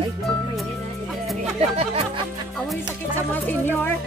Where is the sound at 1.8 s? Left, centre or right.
Right.